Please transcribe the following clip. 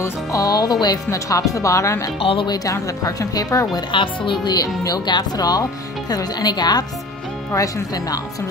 Goes all the way from the top to the bottom and all the way down to the parchment paper with absolutely no gaps at all, because if there's any gaps, our ice cream's gonna melt. So I'm